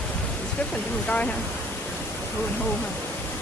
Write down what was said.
Description cho mình coi ha. Who and who ha.